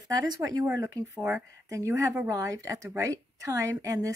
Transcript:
If that is what you are looking for, then you have arrived at the right time, and this